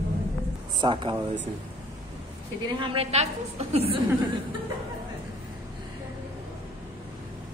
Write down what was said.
Se acaba de decir. Si tienes hambre, tacos.